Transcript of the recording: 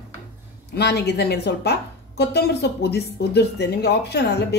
ನಾನೀಗ ಇದರ ಮೇಲೆ ಸ್ವಲ್ಪ ಕೊತ್ತಂಬರಿ ಸೊಪ್ಪು ಉದುರಿಸ್ತೇನೆ. ನಿಮಗೆ ಆಪ್ಷನ್ ಅಲ್ಲ.